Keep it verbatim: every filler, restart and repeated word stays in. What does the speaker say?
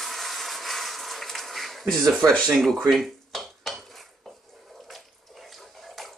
This is a fresh single cream.